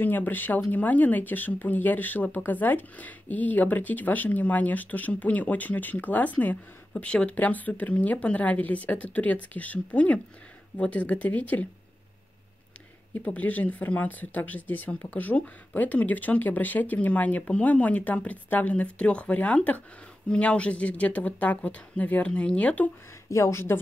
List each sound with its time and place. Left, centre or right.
0.0 s speech: left
13.1 s speech: left
23.3 s a woman's voice: left